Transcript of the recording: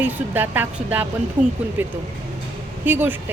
सुद्धा ताकसुद्धा आपण फुंकून पितो. ही गोष्ट.